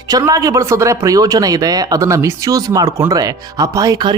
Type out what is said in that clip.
ಚೆನ್ನಾಗಿ ಬಳಸಿದ್ರೆ ಪ್ರಯೋಜನ ಇದೆ, ಅದನ್ನ ಮಿಸ್ಯೂಸ್ ಮಾಡಿಕೊಂಡ್ರೆ ಅಪಾಯಕಾರಿ.